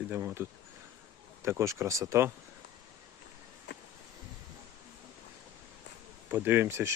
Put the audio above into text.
Йдемо тут. Також красота. Подивимося, що.